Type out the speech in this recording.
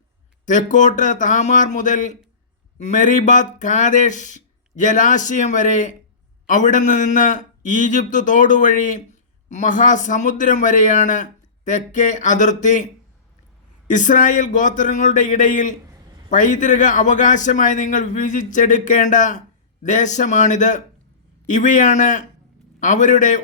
തെക്കോട്ട് താമാർ മുതൽ മെറിബാത്ത് കാദേശ് ജലാശയം വരെ, അവിടെ നിന്ന് ഈജിപ്ത് തോടുവഴി മഹാസമുദ്രം വരെയാണ് തെക്കേ അതിർത്തി. ഇസ്രായേൽ ഗോത്രങ്ങളുടെ ഇടയിൽ പൈതൃക അവകാശമായി നിങ്ങൾ വിഭജിച്ചെടുക്കേണ്ട ദേശമാണിത്. ഇവയാണ് അവരുടെ.